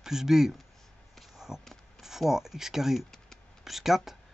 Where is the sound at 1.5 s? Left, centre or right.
Centre.